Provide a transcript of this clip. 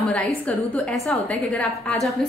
summarise करूँ तो ऐसा होता है कि अगर आप आज आपने